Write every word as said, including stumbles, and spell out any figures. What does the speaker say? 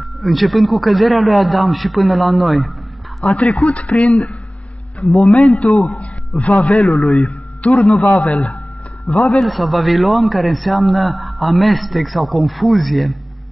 Începând cu căderea lui Adam și până la noi, a trecut prin momentul Vavelului, turnul Vavel. Vavel sau Vavilon, care înseamnă amestec sau confuzie.